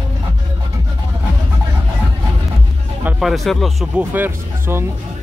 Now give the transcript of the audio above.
Al parecer los subwoofers son